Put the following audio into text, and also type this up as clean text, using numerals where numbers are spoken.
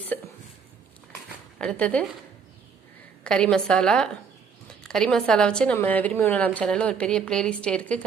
அடுத்தது கறி மசாலா. கறி மசாலா வச்சு நம்ம விரும்பி உணலாம் சேனலில் ஒரு பெரிய பிளேலிஸ்ட்டே இருக்குது.